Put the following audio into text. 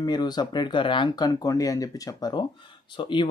మీరు సపరేట్గా ర్యాంక్ కనుక్కోండి అని చెప్పి చెప్పారు. సో ఈ